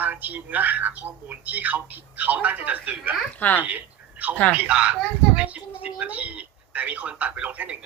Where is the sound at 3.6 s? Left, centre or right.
Right.